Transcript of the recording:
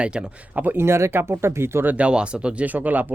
কেন আপু, ইনারের কাপড়টা ভিতরে দেওয়া আছে। তো যে সকল আপু।